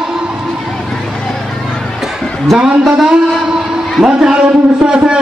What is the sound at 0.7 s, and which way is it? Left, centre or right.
Vehicle, centre.